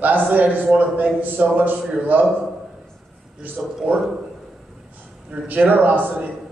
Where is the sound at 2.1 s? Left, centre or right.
Right.